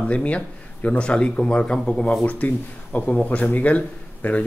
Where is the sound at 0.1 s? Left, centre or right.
Centre.